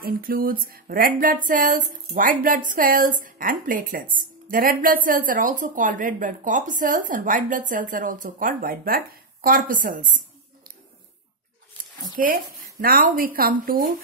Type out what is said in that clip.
Includes red blood cells, white blood cells and platelets. The red blood cells are also called red blood corpuscles and white blood cells are also called white blood corpuscles. Okay, now we come to